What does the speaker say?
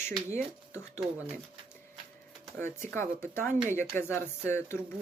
Якщо є, то хто вони? Цікаве питання, яке зараз турбує.